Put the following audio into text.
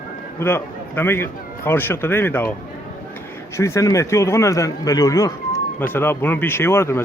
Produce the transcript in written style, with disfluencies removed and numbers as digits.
Bu da demek ki karışıktı değil mi dava? Şimdi senin Mehdi olduğu nereden belli oluyor? Mesela bunun bir şeyi vardır.